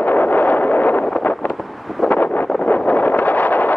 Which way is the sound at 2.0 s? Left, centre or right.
Left.